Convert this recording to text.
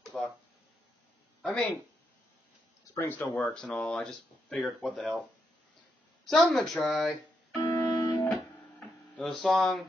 Fuck. I mean, spring still works and all. I just figured, what the hell. So I'm gonna try the song.